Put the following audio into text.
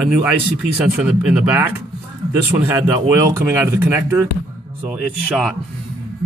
A new ICP sensor in the back. This one had oil coming out of the connector, so it's shot.